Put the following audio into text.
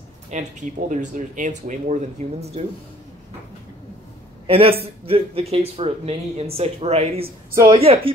and people. There's ants way more than humans do. And that's the case for many insect varieties. So, like, yeah,